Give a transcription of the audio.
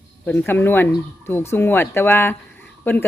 เพิ่นคำนวณถูกสุงวด แต่ว่าเพิ่นก็